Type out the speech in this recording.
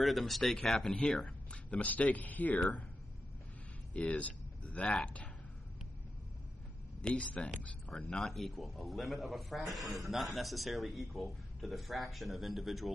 Where did the mistake happen here? The mistake here is that these things are not equal. A limit of a fraction is not necessarily equal to the fraction of individual